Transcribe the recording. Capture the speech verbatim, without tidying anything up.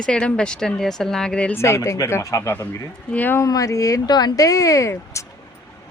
తీసేయడం బెస్ట్ అండి అసలు నాకు తెలిసి అయితే. ఇంకా మా షాప్ రావటం మీరు. ఏమో మరి ఏంటో అంటే.